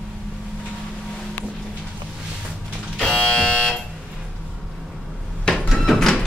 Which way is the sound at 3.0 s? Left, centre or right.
Left.